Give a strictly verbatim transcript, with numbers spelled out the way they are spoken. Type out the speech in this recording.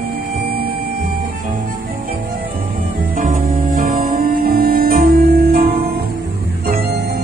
(no speech)